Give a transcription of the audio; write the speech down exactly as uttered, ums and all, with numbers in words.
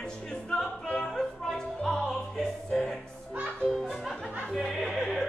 Is the birthright of his sex. There.